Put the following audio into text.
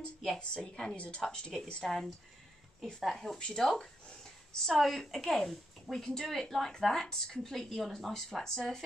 Yes, so you can use a touch to get your stand if that helps your dog. So again, we can do it like that, completely on a nice flat surface.